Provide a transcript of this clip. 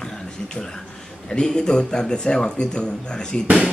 Nah, disitulah. Jadi itu target saya waktu itu dari situ.